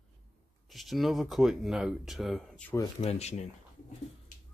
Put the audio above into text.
Just another quick note, it's worth mentioning.